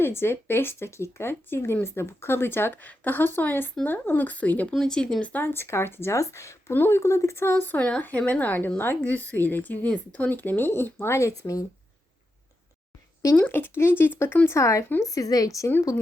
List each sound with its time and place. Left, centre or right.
0.0 s speech: left
4.7 s speech: centre
5.2 s speech: left
5.5 s speech: left
6.7 s speech: left
7.0 s speech: left
7.5 s speech: left
7.8 s speech: centre
8.3 s speech: left
13.5 s speech: left
14.4 s speech: left